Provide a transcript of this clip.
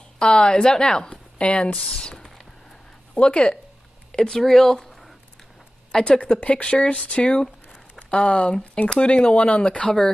Is out now. And look at it's real. I took the pictures too, including the one on the cover.